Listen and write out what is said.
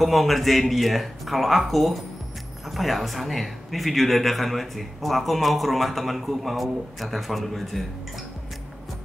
Aku mau ngerjain dia. Kalau aku, apa ya alasannya ya? Ini video dadakan banget sih. Oh, aku mau ke rumah temanku, mau kita telepon dulu aja.